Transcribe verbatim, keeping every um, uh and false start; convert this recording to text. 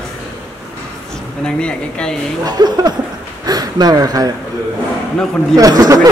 ไปนั่งเนี่ยใกล้ๆเอง นั่งกับใครอะ นั่งคนเดียว